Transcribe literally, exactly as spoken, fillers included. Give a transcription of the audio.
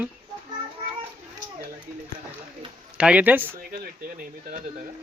काय घेतेस? एकच भेटते का नेहमी? त्याला देता का?